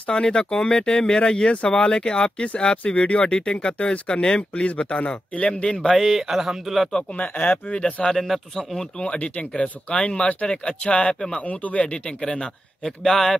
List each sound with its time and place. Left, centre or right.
0.1 s speech: left
5.7 s speech: centre
5.9 s speech: centre
7.2 s speech: left
7.5 s speech: left
9.0 s speech: left
11.4 s speech: left
12.2 s speech: centre
13.0 s speech: centre